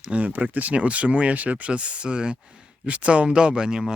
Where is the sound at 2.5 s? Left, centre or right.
Centre.